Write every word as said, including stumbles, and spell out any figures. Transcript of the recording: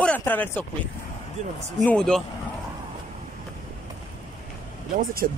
Ora attraverso qui. Nudo. Vediamo se c'è.